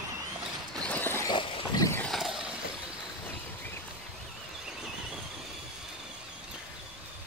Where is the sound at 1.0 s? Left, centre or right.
Left.